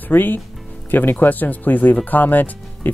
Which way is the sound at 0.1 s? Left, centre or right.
Left.